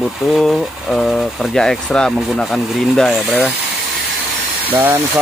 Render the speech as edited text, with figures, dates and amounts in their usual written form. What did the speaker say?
Butuh kerja ekstra menggunakan gerinda ya Bray. Dan